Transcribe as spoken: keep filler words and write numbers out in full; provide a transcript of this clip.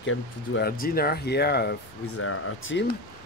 Came to do our dinner here uh, with our, our team.